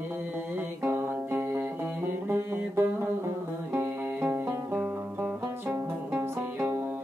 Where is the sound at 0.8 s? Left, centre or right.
Right.